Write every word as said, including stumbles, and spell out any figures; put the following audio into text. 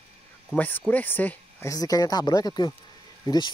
Começa a escurecer. Aí essas aqui ainda tá branca, porque eu, eu deixo.